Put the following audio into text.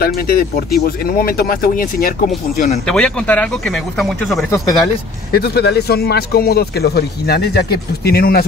Totalmente deportivos. En un momento más te voy a enseñar cómo funcionan. Te voy a contar algo que me gusta mucho sobre estos pedales. Estos pedales son más cómodos que los originales, ya que tienen una